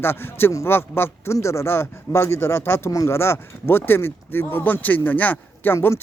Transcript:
지금 막 흔들어라. 마귀들아 다 도망가라. 뭐 때문에 멈춰 있느냐? 그냥 멈춰.